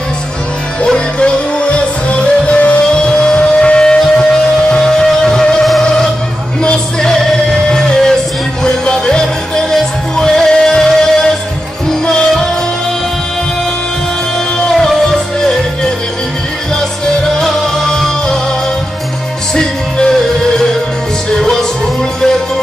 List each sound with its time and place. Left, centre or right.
0.8 s music: centre
14.7 s music: centre
17.0 s music: centre
19.5 s music: centre